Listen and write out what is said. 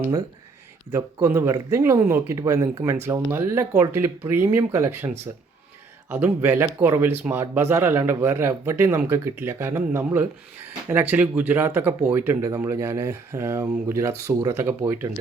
വന്ന് ഇതൊക്കെ ഒന്ന് വെറുതെ ഒന്ന് നോക്കിയിട്ട് പോയാൽ നിങ്ങൾക്ക് മനസ്സിലാവും. നല്ല ക്വാളിറ്റിയിൽ പ്രീമിയം കളക്ഷൻസ്, അതും വിലക്കുറവിൽ സ്മാർട്ട് ബസാർ അല്ലാണ്ട് വേറെ എവിടെയും നമുക്ക് കിട്ടില്ല. കാരണം ഞാൻ ആക്ച്വലി ഗുജറാത്തൊക്കെ പോയിട്ടുണ്ട്. ഞാൻ ഗുജറാത്ത് സൂറത്തൊക്കെ പോയിട്ടുണ്ട്.